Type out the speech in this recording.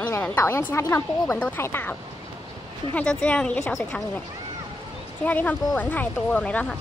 里面能倒，因为其他地方波纹都太大了。你看，就这样的一个小水塘里面，其他地方波纹太多了，没办法。